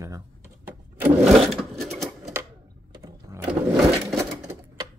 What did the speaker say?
Now. Right.